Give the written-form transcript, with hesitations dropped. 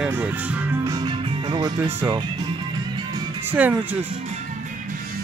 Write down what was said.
Sandwich. Wonder what they sell. Sandwiches.